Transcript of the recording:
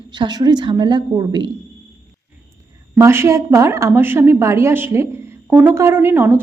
শাশুড়ি ঝামেলা করবেই। মাসে একবার আমার স্বামী বাড়ি আসলে কোনো কারণে ননদ।